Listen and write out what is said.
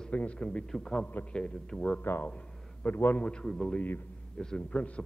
Things can be too complicated to work out, but one which we believe is in principle.